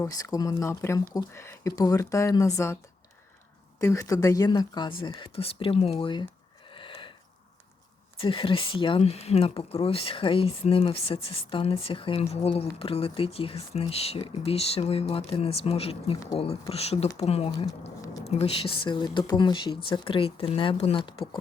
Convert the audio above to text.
Покровському напрямку і повертає назад тим, хто дає накази, хто спрямовує цих росіян на Покровськ, хай з ними все це станеться, хай їм в голову прилетить, їх знищує. І більше воювати не зможуть ніколи. Прошу допомоги. Вищі сили, допоможіть, закрийте небо над Покровськом.